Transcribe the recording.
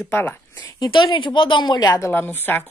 Pra lá. Então, gente, eu vou dar uma olhada lá no saco.